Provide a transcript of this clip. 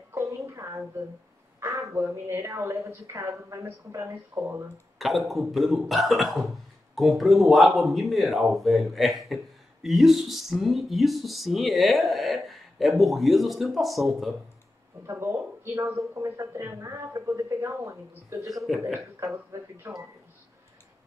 Come em casa. Água mineral leva de casa, não vai mais comprar na escola. Cara comprando água mineral, velho. É, isso sim é burguesa ostentação, tá? Tá bom? E nós vamos começar a treinar pra poder pegar ônibus. Porque o dia que eu não puder te buscar, você vai vir de ônibus.